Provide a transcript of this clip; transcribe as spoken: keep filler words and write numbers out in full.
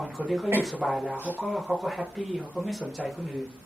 คนที่เขาอยู่สบายแล้วเขาก็เขาก็ happy เขาก็ไม่สนใจคนอื่น